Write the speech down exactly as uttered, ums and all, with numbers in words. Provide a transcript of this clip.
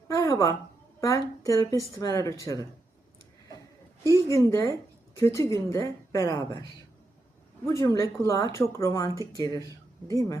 Merhaba, ben terapist Meral Uçarı. İyi günde, kötü günde beraber. Bu cümle kulağa çok romantik gelir, değil mi?